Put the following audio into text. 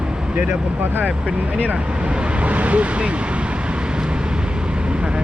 เดี๋ยวผมขอถ่ายเป็นไอ้นี่หน่อย รูปนิ่ง ผมถ่ายให้